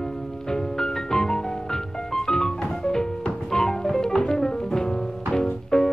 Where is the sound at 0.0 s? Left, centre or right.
Left.